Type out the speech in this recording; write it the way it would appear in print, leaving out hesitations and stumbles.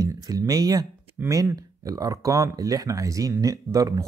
في المية من الأرقام اللي إحنا عايزين نقدر.